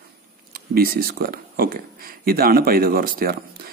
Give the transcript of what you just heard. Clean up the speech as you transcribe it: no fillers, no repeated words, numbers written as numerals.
BC square. Okay, ഇതാണ് Pythagoras theorem.